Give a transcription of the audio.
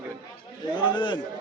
এগুলো নেবেন?